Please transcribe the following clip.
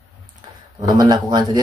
Teman-teman lakukan saja.